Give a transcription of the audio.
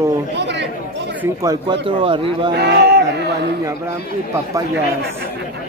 5-4, arriba, arriba Niño Abraham y Papayas.